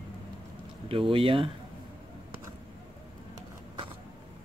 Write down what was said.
Luya.